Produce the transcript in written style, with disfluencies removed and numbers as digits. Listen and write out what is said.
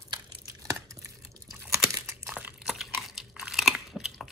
(no speech)